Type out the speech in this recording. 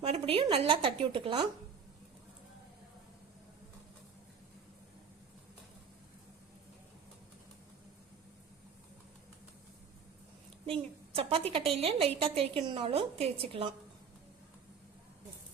மறுபடியும் நல்லா தட்டி விட்டுக்கலாம். நீங்கள் சப்பாத்தி கட்டையிலே லைட்டாக தேய்க்கணுன்னாலும் தேய்ச்சிக்கலாம்.